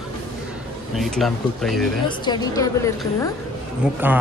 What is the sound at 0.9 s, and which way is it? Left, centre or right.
Speech, centre.